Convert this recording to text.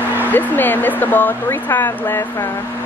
This man missed the ball 3 times last time.